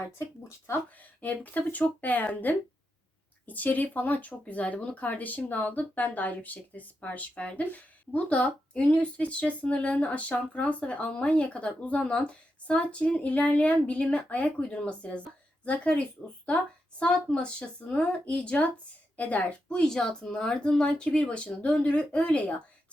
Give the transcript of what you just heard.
Artık bu kitap. Bu kitabı çok beğendim. İçeriği falan çok güzeldi. Bunu kardeşim de aldı. Ben de ayrı bir şekilde sipariş verdim. Bu da ünlü İsviçre sınırlarını aşan Fransa ve Almanya'ya kadar uzanan saatçinin ilerleyen bilime ayak uydurmasıyla Zacharias Usta saat maşasını icat eder. Bu icatının ardından kibir başını döndürür. Öyle ya.